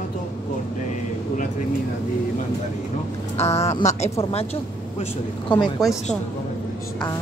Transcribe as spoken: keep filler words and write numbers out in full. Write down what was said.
Con eh, una cremina di mandarino. Ah, ma è formaggio? Questo di qua, Come questo? Questo, come questo. Ah.